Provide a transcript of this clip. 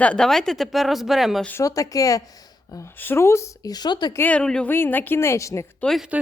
Давайте тепер розберемо, що таке шрус і що таке рульовий накінечник. Той, хто